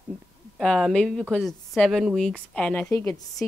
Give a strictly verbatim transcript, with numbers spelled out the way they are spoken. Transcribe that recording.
Uh, maybe because it's seven weeks and I think it's six.